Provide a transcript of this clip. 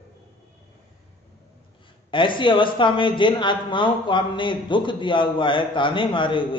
ऐसी अवस्था में जिन आत्माओं को हमने दुख दिया हुआ है, ताने मारे हुए।